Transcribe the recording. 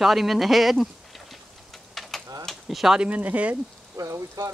Shot him in the head? Huh? You shot him in the head? Well, we caught